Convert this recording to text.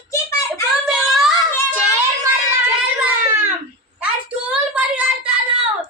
ఇప్పుడు మేము స్టూల్ పరిగెడతాను.